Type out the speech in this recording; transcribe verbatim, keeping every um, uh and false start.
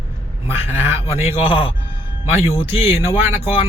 มานะฮะวันนี้ก็ มาอยู่ที่นวนคร